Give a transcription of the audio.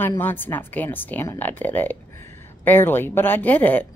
9 months in Afghanistan, and I did it. Barely, but I did it.